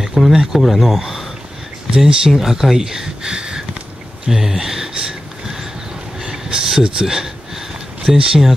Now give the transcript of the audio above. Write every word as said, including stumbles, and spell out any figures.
このね、コブラの全身赤い、えー、スーツ、全身。